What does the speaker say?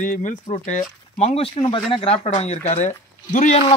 Milk fruit, மங்குஸ்டின்னு பார்த்தீங்கன்னா crafted வாங்கியிருக்காரு. துரியன்லாம்.